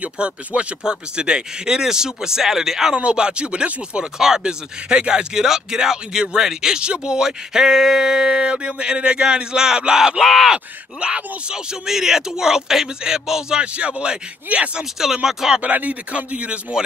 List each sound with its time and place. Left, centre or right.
0.0 s speech: right; by 2.9 s centre
3.0 s speech: right
10.2 s speech: centre
10.5 s speech: right
11.5 s speech: centre
13.7 s speech: right
14.8 s speech: centre
15.6 s speech: right